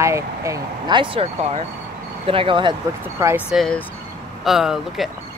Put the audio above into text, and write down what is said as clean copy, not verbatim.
A nicer car, then I go ahead and look at the prices, look at